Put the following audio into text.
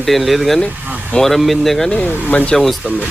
ఏం లేదు కానీ మొహరం మీదనే కానీ మంచిగా ఉంచుతాం మేము.